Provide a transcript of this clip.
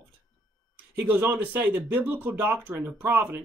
He goes on to say the biblical doctrine of providence.